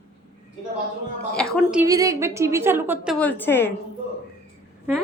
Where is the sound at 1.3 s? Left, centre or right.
Centre.